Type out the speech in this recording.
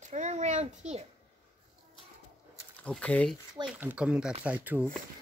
Turn around here. Okay. Wait. I'm coming that side too.